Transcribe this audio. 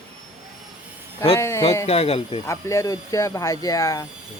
खत काय नाही. काय घालते? आपल्या रोजच्या भाज्या.